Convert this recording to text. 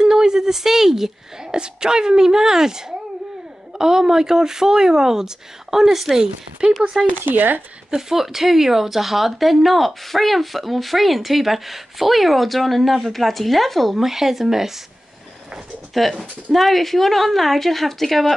The noise of the sea. It's driving me mad. Oh my god, 4-year-olds. Honestly, people say to you the 2-year-olds are hard. They're not. 3 and too bad. 4-year-olds are on another bloody level. My hair's a mess. But no, if you want it on loud, you'll have to go.